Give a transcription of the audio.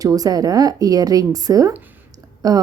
చూసారా ear rings?